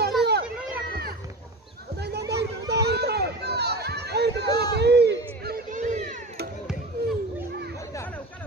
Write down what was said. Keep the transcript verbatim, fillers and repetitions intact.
Arriba. Anda, anda, anda, anda, Ayrton. Ayrton, tenés que ir, tenés que ir.